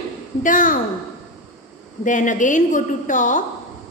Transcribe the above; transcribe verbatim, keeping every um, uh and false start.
down. Then again go to top.